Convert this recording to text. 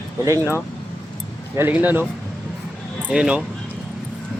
Galing, no? Galing na, no? Ayun, no?